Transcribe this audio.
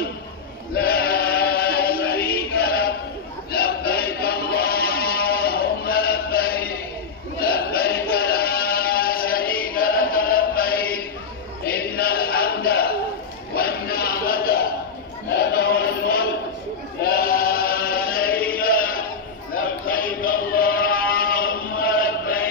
لا شريك لك، لبيك اللهم لبيك، لبيك لا شريك لك لبيك، إن الحمد والنعمة لك والملك لا شريك لك، لبيك اللهم لبيك.